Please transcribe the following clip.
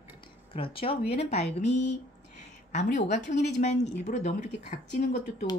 그렇죠. 위에는 밝음이 아무리 오각형이지만 일부러 너무 이렇게 각지는 것도 또